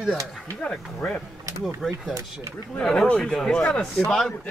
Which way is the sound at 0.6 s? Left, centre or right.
Centre.